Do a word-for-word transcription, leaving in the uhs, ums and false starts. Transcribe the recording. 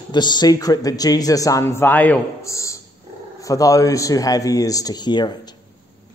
The secret that Jesus unveils for those who have ears to hear it.